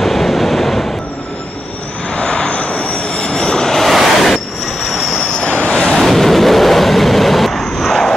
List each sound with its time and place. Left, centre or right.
0.0 s waves: centre
2.1 s vehicle: left; by 4.3 s centre
4.8 s train: centre
5.2 s vehicle: left
5.8 s vehicle: centre